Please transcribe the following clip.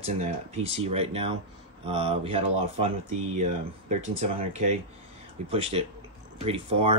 It's in the PC right now. We had a lot of fun with the 13700K. We pushed it pretty far.